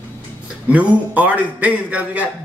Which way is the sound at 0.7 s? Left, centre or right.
Right.